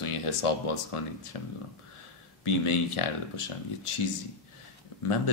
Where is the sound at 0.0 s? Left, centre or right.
Left.